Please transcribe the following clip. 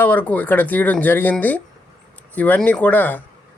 వరకు ఇక్కడ తీయడం జరిగింది. ఇవన్నీ కూడా.